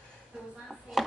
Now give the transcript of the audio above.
Who was last seen.